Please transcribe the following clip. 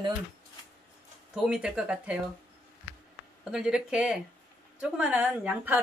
도움이 될 것 같아요. 오늘 이렇게 조그만한 양파.